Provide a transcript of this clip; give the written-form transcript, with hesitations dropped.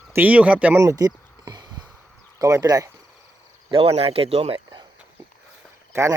ตีอยู่ครับแต่มันไม่ติด ก็ไม่เป็นไร เดี๋ยววันหน้าแก้ตัวใหม่ การ